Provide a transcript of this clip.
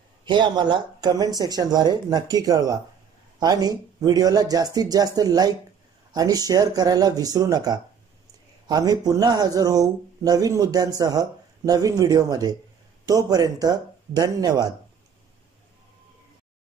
हे आम्हाला कमेंट सेक्शनद्वारे नक्की कळवा आणि व्हिडिओला जास्तीत जास्त लाईक आणि शेअर करायला विसरू नका. आम्ही पुन्हा हजर होऊ नवीन मुद्द्यांसह नवीन व्हिडिओमध्ये. तोपर्यंत धन्यवाद.